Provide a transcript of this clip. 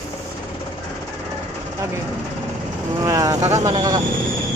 Oke. Nah, kakak mana kakak?